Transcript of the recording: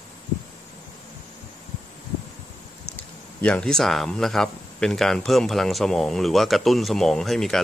อย่างที่3นะครับเป็นการเพิ่มพลังสมองหรือว่ากระตุ้นสมองให้มีการ